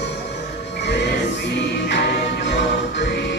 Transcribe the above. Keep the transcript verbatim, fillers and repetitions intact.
This evening you're